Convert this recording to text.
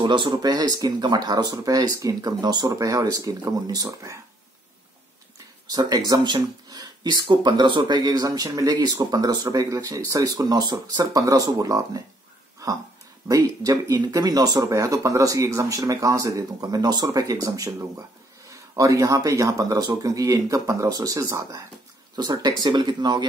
1600 रुपए है, इसकी इनकम 1800 रुपए है, इसकी इनकम 900 रुपए है और इसकी इनकम 1900 रुपए है। सर एग्जम्पशन, इसको 1500 रुपए की एग्जम्पशन मिलेगी, इसको 1500 रुपए की, सर इसको 900, सर 1500 बोला आपने। हाँ भाई, जब इनकम ही 900 रुपए है तो 1500 की एग्जम्पशन मैं कहां से दे दूंगा, मैं 900 रुपए की एग्जम्पशन दूंगा। और यहां पे यहां 1500, क्योंकि ये इनकम 1500 से ज्यादा है। तो सर टैक्सेबल कितना हो गया?